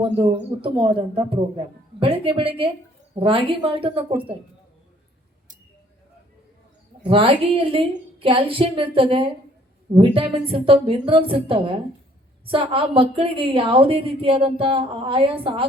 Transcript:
ಒಂದು ಉತ್ತಮವಾದಂಥ ಪ್ರೋಗ್ರಾಮ್. ಬೆಳಗ್ಗೆ ಬೆಳಗ್ಗೆ ರಾಗಿ ಮಾಲ್ಟನ್ನು ಕೊಡ್ತಾರೆ. ರಾಗಿಯಲ್ಲಿ ಕ್ಯಾಲ್ಶಿಯಂ ಇರ್ತದೆ, ವಿಟಮಿನ್ಸ್ ಇರ್ತವೆ, ಮಿನರಲ್ಸ್ ಇರ್ತವೆ. ಸೊ ಆ ಮಕ್ಕಳಿಗೆ ಯಾವುದೇ ರೀತಿಯಾದಂಥ ಆಯಾಸ.